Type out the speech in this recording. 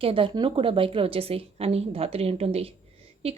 కేదార్ నువ్వు కూడా బైక్లో వచ్చేసి అని ధాత్రి అంటుంది. ఇక.